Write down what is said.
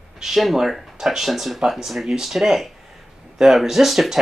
Schindler touch-sensitive buttons that are used today. The resistive